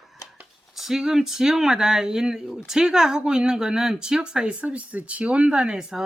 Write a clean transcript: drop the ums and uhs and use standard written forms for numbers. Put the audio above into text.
지금 지역마다 제가 하고 있는 거는 지역사회 서비스 지원단에서.